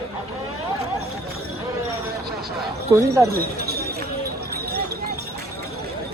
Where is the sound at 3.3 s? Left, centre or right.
Right.